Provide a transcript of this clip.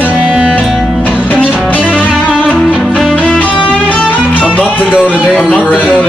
A month ago today, we were in